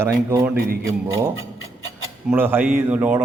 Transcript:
കറങ്ങിക്കൊണ്ടിരിക്കുമ്പോൾ നമ്മൾ high load.